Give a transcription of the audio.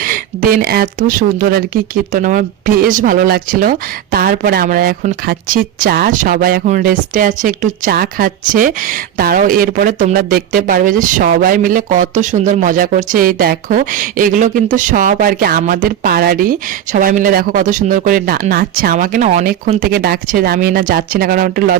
দেন এত সুন্দর আর কি কীর্তন, আমার বেশ ভালো লাগছিল। তারপরে আমরা এখন খাচ্ছি চা, সবাই এখন রেস্টে আছে, একটু চা খাচ্ছে। তারাও এরপরে তোমরা দেখতে পারবে যে সবাই মিলে কত সুন্দর মজা করছে। এই দেখো, এগুলো কিন্তু সব আর কি আমাদের পাড়ারই। সবাই মিলে দেখো কত সুন্দর করে নাচছে। আমাকে না অনেকক্ষণ থেকে ডাকছে যে আমি না যাচ্ছি না, কারণ আমার একটু।